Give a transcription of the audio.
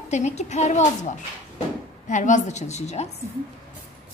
Demek ki pervaz var. Pervazla çalışacağız.